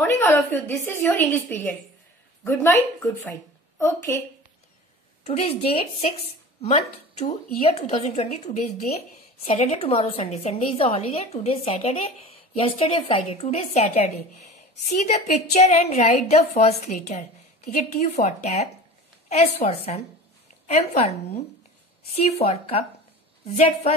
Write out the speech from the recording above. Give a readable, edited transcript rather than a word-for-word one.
Morning all of you. This is your English period. Good mind, good fight. Okay. Today's date 6, month 2, year 2020. Today's day Saturday, tomorrow Sunday. Sunday is a holiday. Today Saturday, yesterday Friday. Today Saturday. See the picture and write the first letter. ठीक है, T for tap, S for sun, M for moon, C for cup, Z for